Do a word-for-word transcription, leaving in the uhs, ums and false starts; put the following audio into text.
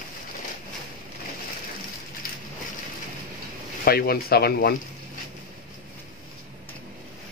Five one seven one.